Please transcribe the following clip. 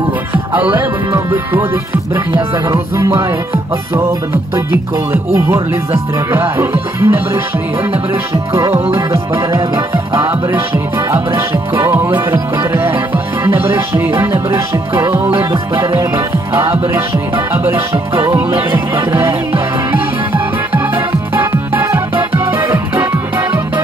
Але воно виходить, брехня загрозу має, особливо тоді, коли у горлі застрягає. Не бреши, не бреши, коли без потреби, а бреши, коли крепко треба. Не бреши, не бреши, коли без потреби, а бреши, коли крепко треба.